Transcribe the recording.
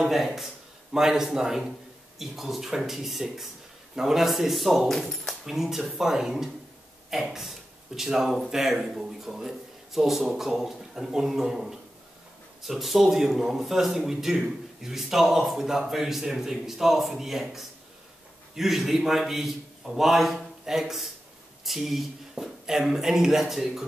5x minus 9 equals 26. Now when I say solve, we need to find x, which is our variable, we call it. It's also called an unknown. So to solve the unknown, the first thing we do is we start off with that very same thing. We start off with the x. Usually it might be a y, x, t, m, any letter it could